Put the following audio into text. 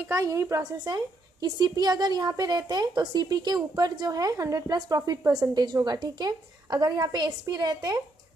का यही प्रोसेस है कि सीपी अगर यहाँ पे रहते हैं तो सीपी के ऊपर जो है 100 plus profit percentage होगा, ठीक है। अगर यहाँ पे एसपी रहते।